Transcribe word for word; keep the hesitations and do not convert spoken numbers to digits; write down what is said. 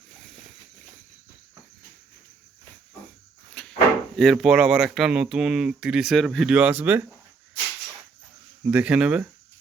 এরপর আবার একটা নতুন তিরিশের ভিডিও আসবে, দেখে নেবে।